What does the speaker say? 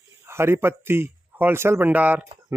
हरी पत्ती होलसेल भंडार।